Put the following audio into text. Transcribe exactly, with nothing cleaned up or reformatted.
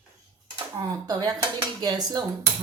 तव्याखाली मी gas लावून.